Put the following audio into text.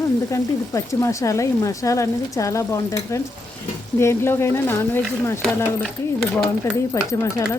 ఎందుకంటే ఇది పచ్చి మసాలా. ఈ మసాలా అనేది చాలా బాగుంటుంది ఫ్రెండ్స్. దేంట్లోకైనా నాన్ వెజ్ మసాలాలకి ఇది బాగుంటుంది. పచ్చి మసాలా.